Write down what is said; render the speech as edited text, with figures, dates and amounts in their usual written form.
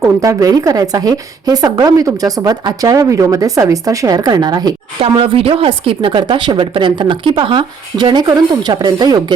कोणत्या वेळी करायचा आहे, हे सगळं मी तुमच्यासोबत आजच्या या व्हिडिओमध्ये सविस्तर शेअर करणार आहे. त्यामुळे व्हिडिओ हा स्किप न करता शेवटपर्यंत नक्की पहा, जेणेकरून तुमच्यापर्यंत योग्य